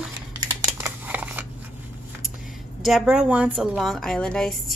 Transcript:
Deborah wants a Long Island iced